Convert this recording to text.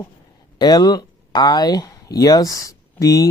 LIST.